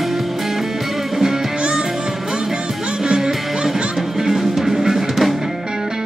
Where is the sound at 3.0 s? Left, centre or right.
Centre.